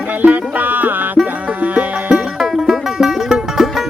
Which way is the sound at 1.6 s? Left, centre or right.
Right.